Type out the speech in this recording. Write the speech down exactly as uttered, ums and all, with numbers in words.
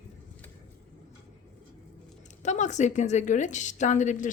Damak zevkinize göre çeşitlendirebilirsiniz.